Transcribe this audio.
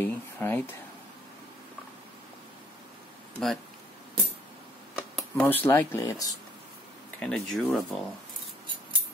Right? But most likely it's kind of durable.